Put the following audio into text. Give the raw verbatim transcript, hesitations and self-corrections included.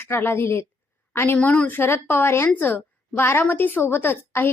राष्ट्राला दिलेत आणि म्हणून शरद पवार यांचं बारामती सोबतच.